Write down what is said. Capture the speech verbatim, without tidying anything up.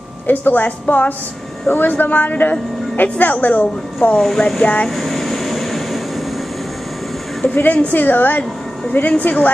Is the last boss. Who is the monitor? It's that little ball red guy. If you didn't see the red, if you didn't see the last